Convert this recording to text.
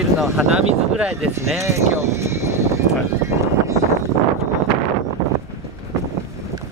の鼻水ぐらいですね、今日。はい。